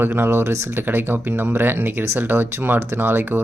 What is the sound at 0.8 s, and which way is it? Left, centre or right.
Speech, right.